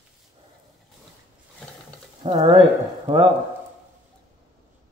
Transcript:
All right, well,